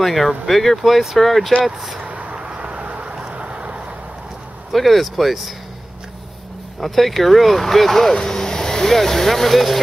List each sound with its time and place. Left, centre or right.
0.0 s speech: centre
2.0 s a sound: right
2.3 s vehicle: right
3.3 s boat: right
4.7 s speech: centre
6.8 s speech: centre